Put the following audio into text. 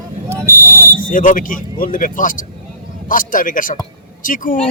Save হবে কি? গোল দেবে। First tiebreaker shot, Chiku.